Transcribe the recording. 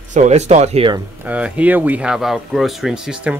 So let's start here. Here we have our GrowStream system.